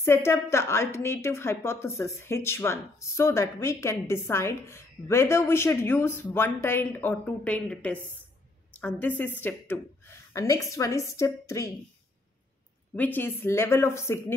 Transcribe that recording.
Set up the alternative hypothesis H1 so that we can decide whether we should use one-tailed or two-tailed tests. And this is step 2. And next one is step 3, which is level of significance.